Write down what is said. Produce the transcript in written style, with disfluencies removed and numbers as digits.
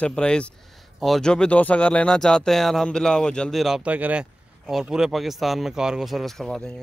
Price. और जो भी दोस्त अगर लेना चाहते हैं अल्हम्दुलिल्लाह वो जल्दी राब्ता करें और पूरे पाकिस्तान में कार्गो सर्विस करवा देंगे।